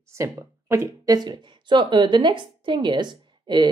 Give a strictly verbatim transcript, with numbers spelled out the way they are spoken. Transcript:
Simple. Okay, that's great. So uh, the next thing is, uh,